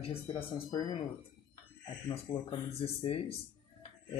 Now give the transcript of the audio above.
De respirações por minuto. Aqui nós colocamos 16.